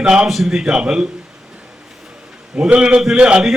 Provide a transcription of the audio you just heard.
நாம் சிந்திக்காமல் முதலிடத்திலே அதிக.